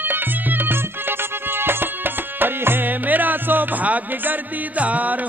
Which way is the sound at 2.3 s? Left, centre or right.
Right.